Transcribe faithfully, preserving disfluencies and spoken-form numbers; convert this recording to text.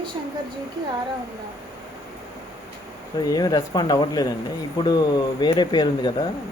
శంకర్జీకి ఆరా ఉందా? సో ఏమి రెస్పాండ్ అవ్వట్లేదండి. ఇప్పుడు వేరే పేరు ఉంది కదా.